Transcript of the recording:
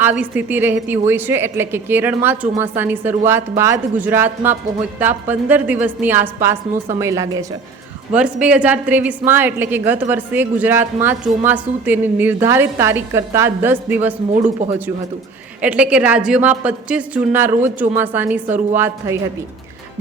આવી સ્થિતિ રહેતી હોય છે. એટલે કે કેરળમાં ચોમાસાની શરૂઆત બાદ ગુજરાતમાં પહોંચતા 15 દિવસની આસપાસનો સમય લાગે છે. વર્ષ 2023માં, એટલે કે ગત વર્ષે, ગુજરાતમાં ચોમાસું તેની નિર્ધારિત તારીખ કરતાં 10 દિવસ મોડું પહોંચ્યું હતું. એટલે કે રાજ્યમાં 25 જૂનના રોજ ચોમાસાની શરૂઆત થઈ હતી.